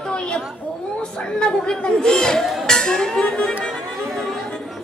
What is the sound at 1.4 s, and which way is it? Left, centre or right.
A woman's voice, centre.